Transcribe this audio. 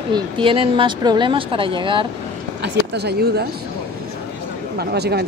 Tienen más problemas para llegar a ciertas ayudas. Bueno, básicamente.